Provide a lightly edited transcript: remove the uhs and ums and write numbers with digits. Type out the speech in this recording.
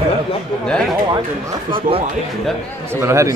Ja. Ja. Så vil du have din.